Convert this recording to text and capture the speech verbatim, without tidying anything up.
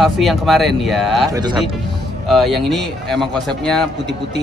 Cafe yang kemarin ya. Jadi Itu satu. Uh, yang ini emang konsepnya putih-putih.